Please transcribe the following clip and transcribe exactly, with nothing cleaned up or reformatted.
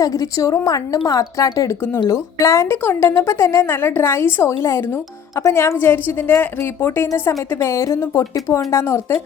ചകിരിച്ചോറും മണ്ണും മാത്രമായിട്ട് എടുക്കുന്നുള്ളൂ. പ്ലാന്റ് കൊണ്ടുവന്നപ്പോൾ തന്നെ നല്ല ഡ്രൈ സോയിലായിരുന്നു. അപ്പം ഞാൻ വിചാരിച്ചു ഇതിന്റെ റീപോർട്ട് ചെയ്യുന്ന സമയത്ത് വേരൊന്നും പൊട്ടിപ്പോകണ്ടെന്ന് ഓർത്ത്.